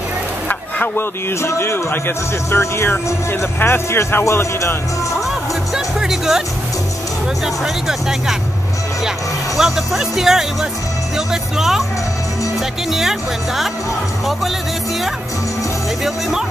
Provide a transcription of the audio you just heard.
How well do you usually do? I guess it's your third year. In the past years, how well have you done? Oh, we've done pretty good. We've done pretty good, thank God. Yeah. Well, the first year it was a little bit slow. Second year went up. Hopefully this year, maybe it'll be more.